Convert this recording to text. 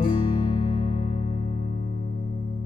(no speech)